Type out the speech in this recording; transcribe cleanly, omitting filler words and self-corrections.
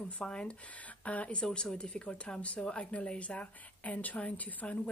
Confined is also a difficult time, so acknowledge that and trying to find